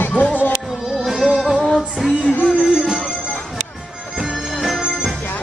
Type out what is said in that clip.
何时？